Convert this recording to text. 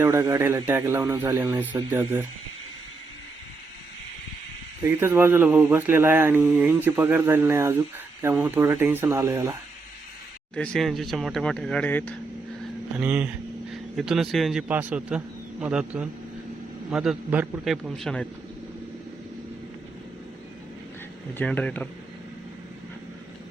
एवढ्या गाड्याला टॅग लावणं झालेलं नाही सध्या तर. तर इथंच बाजूला भाऊ बसलेला आहे आणि यांची पगार झाली नाही अजून, त्यामुळे थोडं टेन्शन आलं याला. ते सीएनजीच्या मोठ्या मोठ्या गाड्या आहेत आणि इथूनच सीएनजी पास होतं मधातून. मधात भरपूर काही फंक्शन आहेत. जनरेटर.